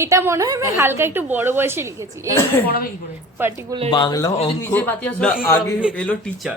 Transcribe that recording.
এটা মনে হয় আমি হালকা একটু বড় বয়সে লিখেছি এই পড়াবে কি করে? পার্টিকুলার। বাংলা অঙ্ক। নিজে পাতি আসো, না, আগে এলো টিচার।